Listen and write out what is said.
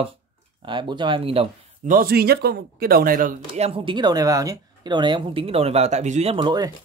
Đấy, 420.000 đồng. Nó duy nhất có cái đầu này là em không tính cái đầu này vào nhé. Cái đầu này em không tính cái đầu này vào tại vì duy nhất một lỗi đây.